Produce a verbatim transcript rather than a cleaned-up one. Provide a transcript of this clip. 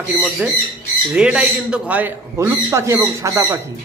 পাখির মধ্যে red eye কিন্তু হয় হলুদ পাখি এবং সাদা পাখি।